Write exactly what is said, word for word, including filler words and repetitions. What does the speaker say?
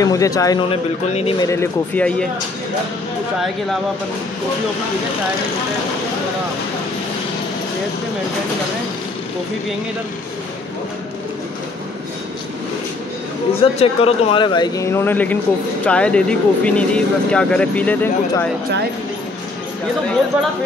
मुझे चाय इन्होंने बिल्कुल नहीं दी, मेरे लिए कॉफ़ी आई है। तो चाय के अलावा अपन कॉफ़ी वॉफ़ी पीते हैं, चाय नहीं पीते, थोड़ा सेहत भी मेंटेन कर रहे हैं, कॉफ़ी पियेंगे इधर। इज्जत चेक करो तुम्हारे भाई की, इन्होंने लेकिन चाय दे दी, कॉफ़ी नहीं दी। बस क्या करें, पी लेते हैं कुछ चाय। चाय पी लेंगे। ये तो बहुत बड़ा।